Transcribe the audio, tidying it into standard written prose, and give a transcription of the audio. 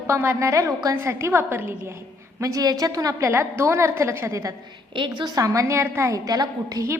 गप्पा मारणाऱ्या लोकांसाठी वापरलेली आहे. म्हणजे याच्यातून आपल्याला दोन अर्थ लक्षात येतात. एक जो सामान्य अर्थ आहे, त्याला कुठेही.